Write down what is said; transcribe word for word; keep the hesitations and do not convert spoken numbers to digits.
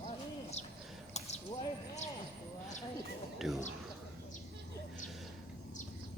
ดู